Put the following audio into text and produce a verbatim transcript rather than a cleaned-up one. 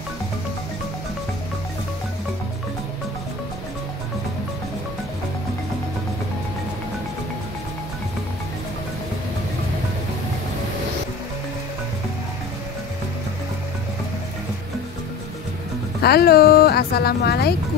Halo, assalamualaikum.